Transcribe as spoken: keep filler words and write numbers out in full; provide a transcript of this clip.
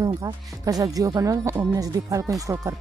का कैसे आप जियो फोन में omni H D file को इंस्टॉल कर।